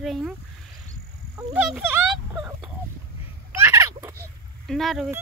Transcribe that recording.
रही हूँ। ना रोवे।